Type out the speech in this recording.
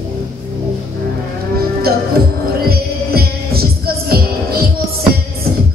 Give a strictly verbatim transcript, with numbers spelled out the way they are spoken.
Do góry dnem wszystko zmieniło sens.